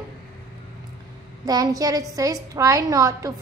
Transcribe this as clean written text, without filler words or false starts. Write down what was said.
Then here it says try not to